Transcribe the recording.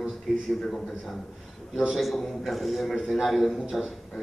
Que ir siempre compensando. Yo soy como una especie de mercenario de muchas.